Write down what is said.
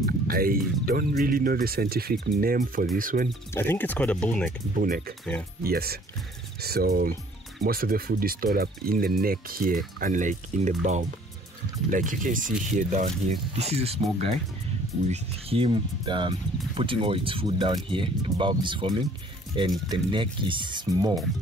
I don't really know the scientific name for this one. I think it's called a bullneck. Bullneck. Yeah. Yes. So most of the food is stored up in the neck here and like in the bulb. Like you can see here down here, this is a small guy with him putting all its food down here. The bulb is forming and the neck is small.